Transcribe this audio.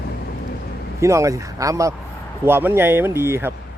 พี่น้องก็สิถามว่าขัวมันใหญ่มันดีครับ